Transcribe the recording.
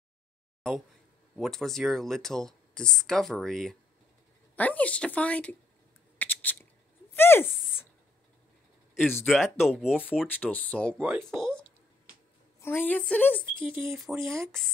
What was your little discovery? I managed to find this! Is that the Warforged assault rifle? Why, yes it is, the DDA-40X.